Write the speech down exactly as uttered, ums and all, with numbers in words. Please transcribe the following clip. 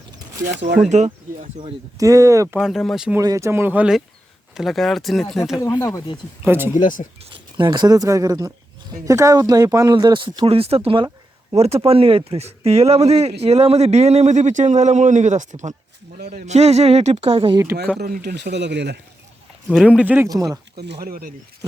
कोणतं? ते पांढऱ्या माशीमुळे याच्यामुळे व्हायलंय, त्याला काय अडचण येत नाही. त्याची गिलास. नाही, सध्याच काय करत नाही. हे काय होत नाही, हे पानाला जरा थोडं दिसतात तुम्हाला, वरचं पान निघायत फ्रेश. ते येलामध्ये येलामध्ये डी एन एमध्ये बी चेंज झाल्यामुळे निघत असते पान. हे जे हे टिप काय का हे टिप का मायक्रोन्यूटन सोडा लागलेला. रेमडी दिली की तुम्हाला? कमी व्हायला वाटायली.